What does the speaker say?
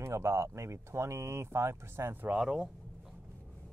About maybe 25% throttle.